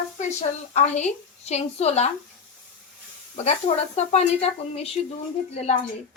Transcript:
Special आहे शेंगसोला. बघा, थोडंसं पाणी टाकून मी शिजवून घेतलेलं आहे.